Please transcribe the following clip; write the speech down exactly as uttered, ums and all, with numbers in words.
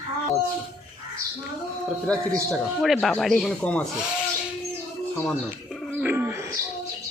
বলছি প্রায় তিরিশ টাকা। ওরে বাবারে, ওখানে কম আছে সামান্য।